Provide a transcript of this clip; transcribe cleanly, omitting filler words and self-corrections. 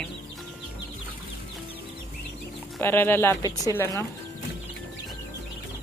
Para lalapit sila, no?